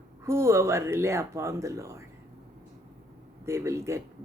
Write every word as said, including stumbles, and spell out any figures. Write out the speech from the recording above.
Whoever rely upon the Lord, they will get.